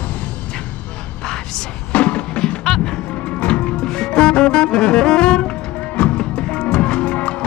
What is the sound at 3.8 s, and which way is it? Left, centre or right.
Music, centre.